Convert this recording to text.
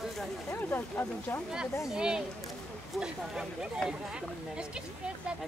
There was that other jump over there. Est-ce que tu peux faire?